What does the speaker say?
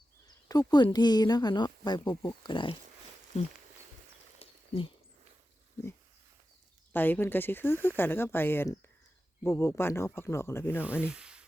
ทุกพื้นที่เนาะค่ะเนาะใบบัวบกก็ได้ นี่ นี่ ใบเพิ่นก็สิคือกันแล้วก็ใบอัน บัวบกบ้านเฮาผักนอกแหละพี่น้องอันนี้